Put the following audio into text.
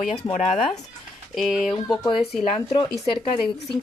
Moradas, un poco de cilantro y cerca de 5